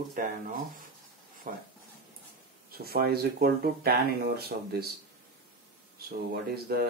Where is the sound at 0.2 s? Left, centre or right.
Right.